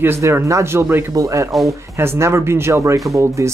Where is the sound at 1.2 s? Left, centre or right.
Right.